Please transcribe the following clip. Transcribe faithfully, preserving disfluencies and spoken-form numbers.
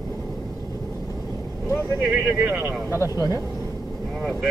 Logo ele veja aqui a... Cadastrou já? Ah,